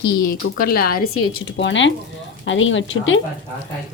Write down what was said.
குக்கரில் அரிசி வச்சுட்டு போனேன், அதையும் வச்சுட்டு.